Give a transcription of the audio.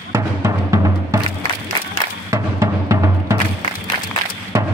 (no speech)